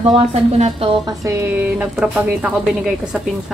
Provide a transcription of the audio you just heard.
Bawasan ko na to kasi nagpropagate ako, binigay ko sa pinsan.